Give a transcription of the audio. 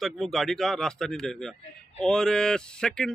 तक वो गाड़ी का रास्ता नहीं देगा। और सेकंड।